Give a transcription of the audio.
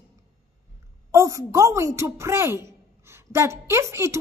of going to pray that if it